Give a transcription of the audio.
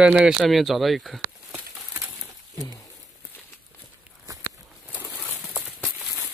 在那个下面找到一颗。